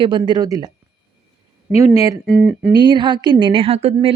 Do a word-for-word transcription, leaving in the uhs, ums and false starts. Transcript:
ಬಂದಿರೋದಿಲ್ಲ. ನೀವು ನೆರ್ ನೀರು ಹಾಕಿ ನೆನೆ ಹಾಕಿದ್ಮೇಲೆ.